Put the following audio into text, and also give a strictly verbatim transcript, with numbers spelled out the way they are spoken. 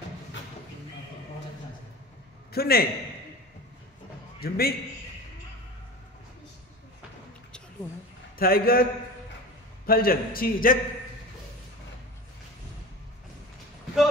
투네. 준비. 태극 팔정 시작.